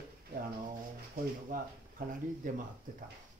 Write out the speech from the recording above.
こういうのがかなり出回ってた。